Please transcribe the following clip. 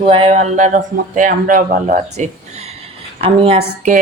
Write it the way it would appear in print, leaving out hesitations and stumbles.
দোয়ায় আল্লাহর রহমতে আমরাও ভালো আছি। আমি আজকে